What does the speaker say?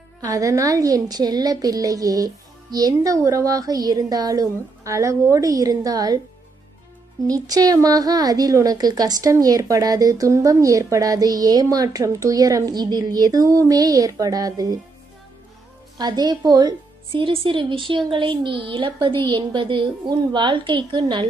அதனால் என் செல்ல பிள்ளையே, எந்த உறவாக இருந்தாலும் அளவோடு இருந்தால் நிச்சயமாக அதில் உனக்கு கஷ்டம் ஏற்படாது, துன்பம் ஏற்படாது, ஏமாற்றம், துயரம் இதில் எதுவுமே ஏற்படாது. அதேபோல் சிறு சிறு விஷயங்களை நீ இழப்பது என்பது உன் வாழ்க்கைக்கு நல்ல.